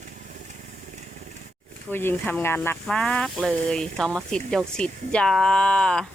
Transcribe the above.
ผู้หญิงทำงานหนักมากเลยต้องมาฉีดยงฉีดยา